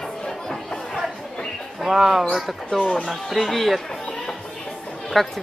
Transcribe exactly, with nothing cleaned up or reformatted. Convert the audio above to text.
Вау, это кто у нас? Привет! Как тебя?